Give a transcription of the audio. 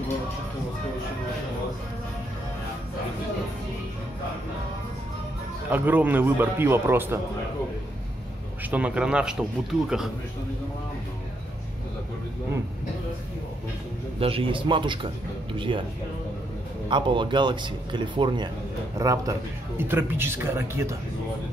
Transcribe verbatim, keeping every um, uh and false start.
Огромный выбор пива просто. Что на кранах, что в бутылках. М. Даже есть матушка, друзья. Apollo Galaxy, Калифорния, Раптор и тропическая ракета.